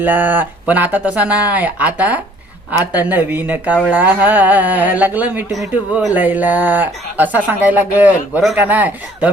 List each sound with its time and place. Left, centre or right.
0.0 s speech: right